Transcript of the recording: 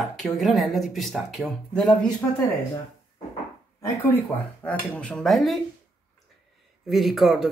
Il granella di pistacchio della Vispa Teresa. Eccoli qua, guardate come sono belli. Vi ricordo